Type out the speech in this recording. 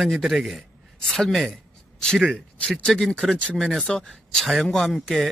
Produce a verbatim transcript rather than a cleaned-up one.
이들에게 삶의 질을 질적인 그런 측면에서 자연과 함께.